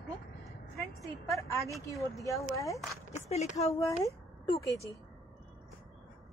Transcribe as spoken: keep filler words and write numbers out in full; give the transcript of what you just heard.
Hook front seat पर आगे की ओर दिया हुआ है। इस पे लिखा हुआ है टू के जी।